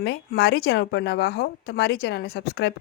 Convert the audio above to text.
તમે મારી ચેનલ પર નવા હો તો મારી ચેનલને સબસ્ક્રાઈબ.